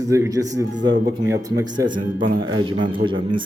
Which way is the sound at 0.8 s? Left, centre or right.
Right.